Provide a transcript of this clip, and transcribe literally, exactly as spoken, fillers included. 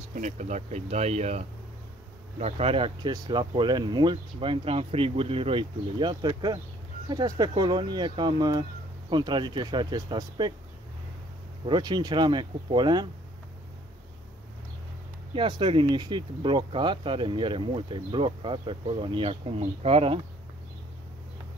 Spune că dacă îi dai, dacă are acces la polen mult, va intra în frigurile roitului. Iată că această colonie cam contrazice și acest aspect. Vreo cinci rame cu polen. Ea stă liniștit, blocat, are miere multă, e blocată colonia cu mâncare.